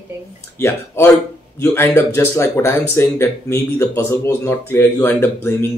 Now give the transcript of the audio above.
Yeah, or you end up just like what I'm saying, that maybe the puzzle was not clear. You end up blaming